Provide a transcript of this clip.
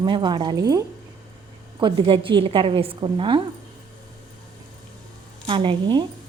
వాడాలి. కొద్దిగా జీలకర్ర వేసుకున్నా, అలాగే.